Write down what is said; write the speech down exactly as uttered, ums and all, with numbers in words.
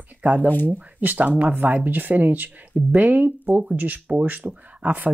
Cada um está numa vibe diferente e bem pouco disposto a fazer.